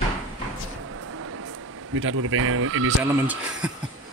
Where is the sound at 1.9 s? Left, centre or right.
Right.